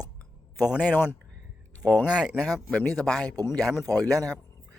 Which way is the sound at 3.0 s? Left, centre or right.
Centre.